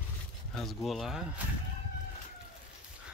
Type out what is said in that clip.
Rasgou lá.